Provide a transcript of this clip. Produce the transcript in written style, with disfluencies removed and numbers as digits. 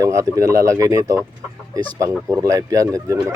Yung ating pinalalagay nito is pang for life yan. Hindi mo na.